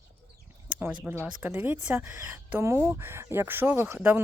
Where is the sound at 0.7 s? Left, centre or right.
Centre.